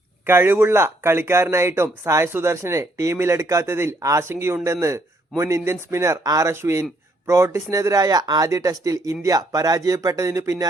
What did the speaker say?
കഴിവുള്ള കളിക്കാരനായിട്ടും സായ് സുദർശനെ ടീമിലെടുക്കാത്തതിൽ ആശങ്കയുണ്ടെന്ന് മുൻ Indian spinner R Ashwin. പ്രോട്ടീസിനെതിരായ ആദ്യ ടെസ്റ്റിൽ ഇന്ത്യ പരാജയപ്പെട്ടതിനു പിന്നാലെ.